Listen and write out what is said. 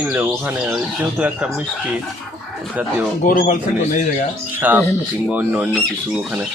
কিনলে ওখানে যেহেতু একটা মিষ্টি জাতীয় গরু পালছেন কোন এই জায়গা? সাপ কিংবা অন্য অন্য কিছু ওখানে।